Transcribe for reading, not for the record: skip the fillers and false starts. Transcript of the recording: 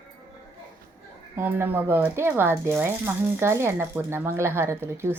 ఓం నమో భగవతే వాసుదేవాయ. మహంకాళి అన్నపూర్ణ మంగళహారతులు.